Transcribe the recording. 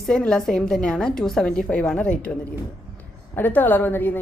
Design എല്ലാം same തന്നെയാണ്. 275 ആണ് റേറ്റ് വന്നിരിക്കുന്നത്. അടുത്ത കളർ വന്നിരിക്കുന്നത്.